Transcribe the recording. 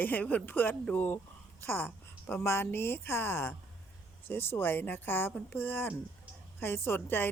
ให้เพื่อนๆดูค่ะ ประมาณนี้ค่ะ สวยๆนะคะเพื่อนๆ ใครสนใจ